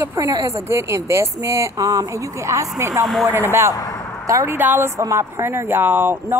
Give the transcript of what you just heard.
A printer is a good investment, and I spent no more than about $30 for my printer, y'all. No.